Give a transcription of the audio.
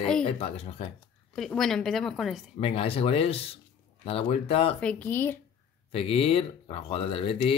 Epa, que se nos cae. Bueno, empecemos con este. Venga, ¿ese cuál es? Da la vuelta. Fekir. Fekir, gran jugador del Betis.